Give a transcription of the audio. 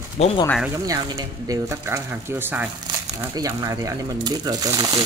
Bốn con này nó giống nhau nha anh em, đều tất cả là hàng chưa xài. Cái dòng này thì anh em mình biết rồi, trên thị trường.